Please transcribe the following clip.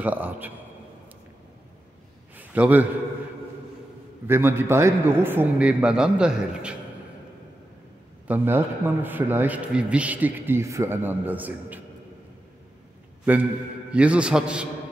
Art. Ich glaube, wenn man die beiden Berufungen nebeneinander hält, dann merkt man vielleicht, wie wichtig die füreinander sind. Denn Jesus hat